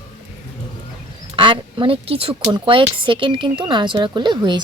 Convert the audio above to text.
আর মানে কিছুক্ষণ, কয়েক সেকেন্ড কিন্তু নাড়াচাড়া করলে হয়ে।